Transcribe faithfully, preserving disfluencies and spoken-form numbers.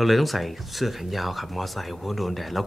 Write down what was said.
เราเลยต้องใส่เสื้อแขนยาวขับมอเตอร์ไซค์โอ้โหโดนแดดแล้ว